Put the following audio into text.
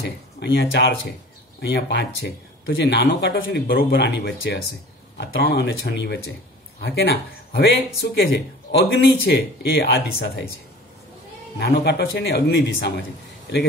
છે, અહીંયા 4 છે, અહીંયા 5 છે, તો જે નાનો કાંટો છે ને બરોબર આની વચ્ચે હશે, આ 3 અને 6ની વચ્ચે. હા કે ના? હવે શું કે છે? અગ્નિ છે એ આ દિશા થાય છે, નાનો કાંટો છે ને અગ્નિ દિશામાં છે, એટલે કે.